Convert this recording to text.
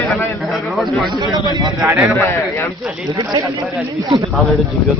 ಕಾಲು ಹಿಡಿದು.